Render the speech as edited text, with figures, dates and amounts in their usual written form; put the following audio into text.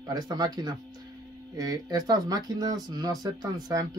Para esta máquina. Estas máquinas no aceptan sample.